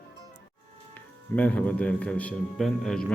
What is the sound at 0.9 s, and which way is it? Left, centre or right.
Speech, centre.